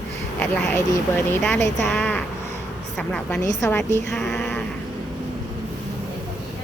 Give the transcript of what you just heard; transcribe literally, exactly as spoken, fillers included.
Add ไลน์ ไอ ดี เบอร์นี้ได้เลยจ้า สำหรับวันนี้สวัสดีค่ะ